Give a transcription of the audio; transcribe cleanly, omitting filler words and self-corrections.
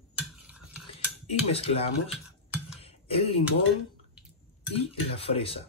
Y mezclamos el limón y la fresa.